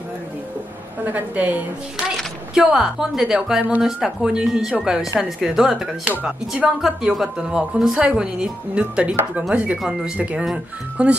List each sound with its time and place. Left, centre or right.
1.0 s a woman's voice: right
2.5 s speech: centre